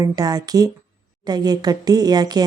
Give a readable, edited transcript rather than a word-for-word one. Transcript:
ಗಂಟು ಹಾಕಿ ನೀಟಾಗಿ ಕಟ್ಟಿ. ಯಾಕೆ?